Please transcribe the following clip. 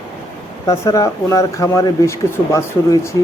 তাছাড়া ওনার খামারে বেশ কিছু বাছুর রয়েছে।